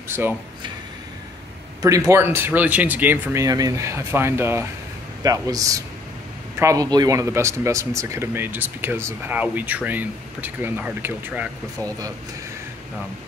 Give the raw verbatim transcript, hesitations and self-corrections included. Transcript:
So pretty important, really changed the game for me. I mean, I find uh, that was probably one of the best investments I could have made, just because of how we train, particularly on the hard to kill track with all the um,